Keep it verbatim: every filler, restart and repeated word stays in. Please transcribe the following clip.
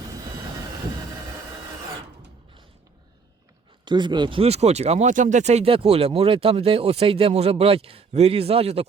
Чуєш, чуєш, Кольчик, а може там, де це йде, Коля, може там, де оце йде, може брати, вирізати отаку.